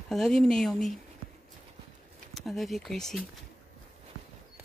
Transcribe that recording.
I love you, Naomi. I love you, Gracie.